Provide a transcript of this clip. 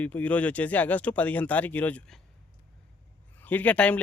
ఈరోజు వచ్చేసి ఆగస్టు 15 తారీఖు. ఈరోజు ఇటుకే టైం.